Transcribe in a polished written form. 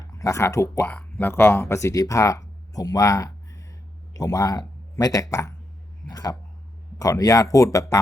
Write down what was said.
ราคาถูกกว่า แล้วก็ประสิทธิภาพผมว่าไม่แตกต่าง นะครับ ขออนุญาตพูดแบบตาม